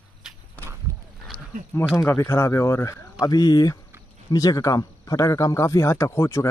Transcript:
मौसम काफ़ी ख़राब है और अभी नीचे का काम, फटा का काम काफ़ी हद तक हो चुका है।